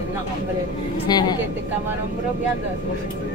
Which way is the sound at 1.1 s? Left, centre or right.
Centre.